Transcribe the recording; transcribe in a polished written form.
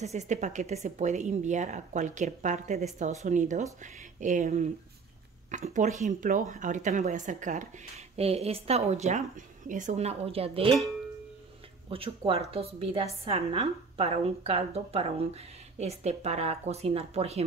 Este paquete se puede enviar a cualquier parte de Estados Unidos. Por ejemplo, ahorita me voy a acercar. Esta olla es una olla de 8 cuartos, vida sana, para un caldo, para cocinar, por ejemplo.